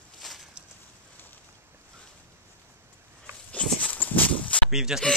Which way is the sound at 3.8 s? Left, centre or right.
Left.